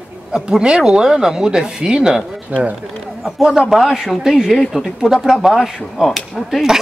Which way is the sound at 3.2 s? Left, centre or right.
Centre.